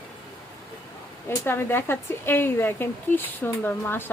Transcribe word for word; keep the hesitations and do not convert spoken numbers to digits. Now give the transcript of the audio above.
এই তো আমি দেখাচ্ছি, এই দেখেন কি সুন্দর, মাশাআল্লাহ।